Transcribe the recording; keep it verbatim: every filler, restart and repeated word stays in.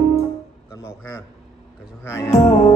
Kênh một ha, kênh số hai ha.